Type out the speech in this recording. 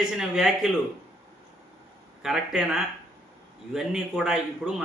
చేసిన వ్యాఖ్యలు కరెక్టేనా? ఇవన్నీ కూడా ఇప్పుడు.